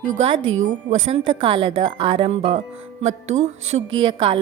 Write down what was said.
ಯುಗಾದಿಯು ವಸಂತಕಾಲದ ಆರಂಭ ಮತ್ತು ಸುಗ್ಗಿಯ ಕಾಲ.